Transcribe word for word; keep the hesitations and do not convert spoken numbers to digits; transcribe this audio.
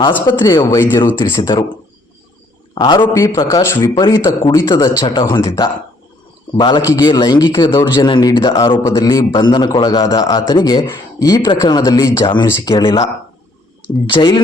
ಆಸ್ಪತ್ರೆಯ ವೈದ್ಯರು ತಿಳಿಸಿದ್ದರು. ಆರೋಪಿ ಪ್ರಕಾಶ್ ವಿಪರೀತ ಕುಡಿತದ ಚಟ ಹೊಂದಿದ್ದ. ಬಾಲಕಿಗೆ ಲೈಂಗಿಕ ದೌರ್ಜನ್ಯ ನೀಡಿದ ಆರೋಪದಲ್ಲಿ ಬಂಧನಕ್ಕೊಳಗಾದ ಆತನಿಗೆ ಈ ಪ್ರಕರಣದಲ್ಲಿ ಜಾಮೀನು ಸಿಕ್ಕಿರಲಿಲ್ಲ. ಜೈಲಿನ.